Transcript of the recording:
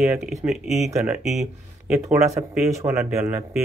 है कि इसमें ई करना, ई ये थोड़ा सा पेश वाला डालना।